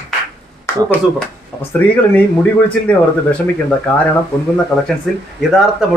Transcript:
Super super. അപ്പൊ സ്ത്രീകൾ ഇനി മുടി കൊഴിച്ചിലിനെ ഓർത്ത് വിഷമിക്കേണ്ട, കാരണം പൊൻകുന്നം കളക്ഷൻസിൽ യഥാർത്ഥ.